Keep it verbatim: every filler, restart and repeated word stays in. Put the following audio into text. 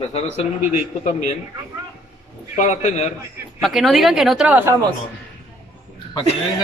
Empezar a hacer un videito también para tener. Para que no digan que no trabajamos. Para que no digan.